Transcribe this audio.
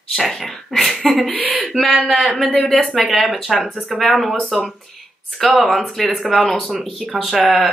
Skjer ikke. Men det er jo det som er greia med challenge. Det skal være noe som skal være vanskelig, det skal være noe som ikke kanskje.